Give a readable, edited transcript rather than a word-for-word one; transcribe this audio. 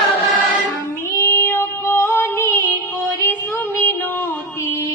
আমি অকণি কৰিছো মিনতি।